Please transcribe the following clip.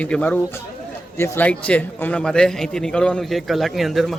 કેમ કે મારું જે ફ્લાઇટ છે, હમણાં મારે અહીંથી નીકળવાનું છે 1 કલાકની અંદરમાં.